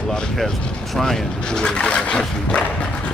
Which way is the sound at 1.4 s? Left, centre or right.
Centre.